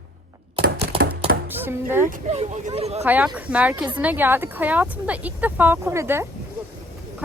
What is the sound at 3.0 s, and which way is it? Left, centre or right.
Speech, centre.